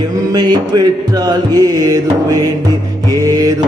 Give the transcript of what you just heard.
எம்மை பெற்றால் ஏது வேண்டி ஏது.